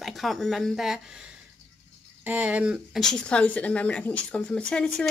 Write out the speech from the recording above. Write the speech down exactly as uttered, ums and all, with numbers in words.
I can't remember. Um, and she's closed at the moment. I think she's gone for maternity leave.